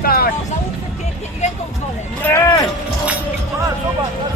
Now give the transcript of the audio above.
Tak! Za uchwyt pięknie i ręką dzwonem. Nie!